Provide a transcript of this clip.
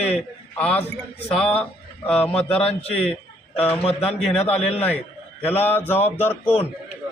आज 6 मतदारांचे मतदान घेण्यात आलेलं नाही. याला जबाबदार कोण?